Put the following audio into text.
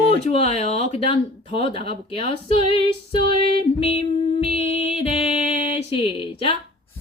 좋아요. 그 다음 더 나가볼게요. 솔, 솔, 미, 미, 레, 시작.